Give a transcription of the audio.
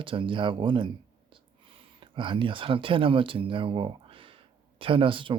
존재하고는 아니야. 사람 태어나면 존재하고 태어나서 좀.